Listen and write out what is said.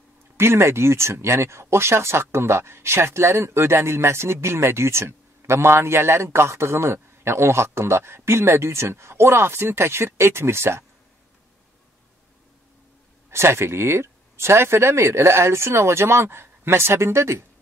Bilmədiyi üçün, yəni o şəxs haqqında şərtlərin ödənilməsini bilmədiyi üçün və maniyələrin qalxdığını, yəni onun haqqında bilmədiyi üçün o rafizini təkfir etmirsə, səhv eləyir? Səhv eləmir. Elə Əhl-i Sünnə və Cəmaatın məzhəbindədir.